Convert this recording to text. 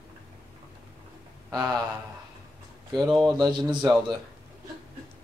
Ah, good old Legend of Zelda.